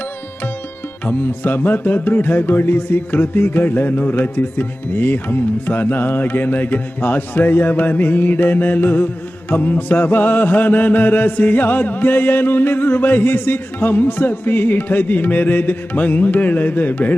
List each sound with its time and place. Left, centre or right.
1.0 s music: left